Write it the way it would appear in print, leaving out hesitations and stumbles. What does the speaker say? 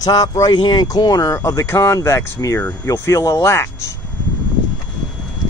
Top right hand corner of the convex mirror, you'll feel a latch.